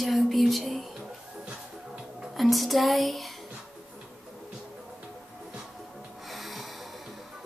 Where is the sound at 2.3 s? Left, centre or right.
Centre.